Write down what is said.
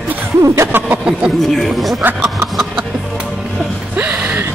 No. Yes. Wrong.